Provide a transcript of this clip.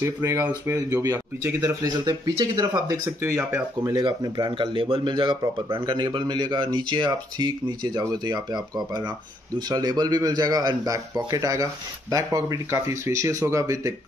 Safe रहेगा उस पर जो भी आप पीछे की तरफ ले चलते हैं। पीछे की तरफ आप देख सकते हो यहाँ पे आपको मिलेगा अपने ब्रांड का लेबल मिल जाएगा, प्रॉपर ब्रांड का लेबल मिलेगा। नीचे आप ठीक नीचे जाओगे तो यहाँ पे आपको अपना दूसरा लेबल भी मिल जाएगा and back pocket आएगा। बैक पॉकेट भी काफ़ी स्पेशियस होगा विद एक।